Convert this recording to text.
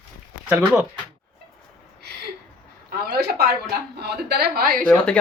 চালু করবো? আমরা ওইসব পারবো না, আমাদের দ্বারা হয় ওইসব। তো এবার থেকে।